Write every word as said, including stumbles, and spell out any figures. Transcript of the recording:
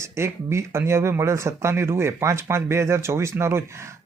એક બી અન્વયે મળેલ સત્તાની રૂએ પાંચ પાંચ બે હજાર ચોવીસના રોજ.